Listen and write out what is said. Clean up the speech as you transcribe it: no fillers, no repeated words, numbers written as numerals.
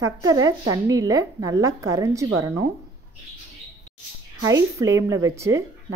சர்க்கரை தண்ணியில் நல்லா கரைஞ்சி வரணும். ஹை ஃப்ளேமில் வச்சு.